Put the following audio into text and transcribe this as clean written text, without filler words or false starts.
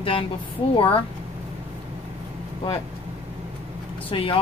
Done before, but so you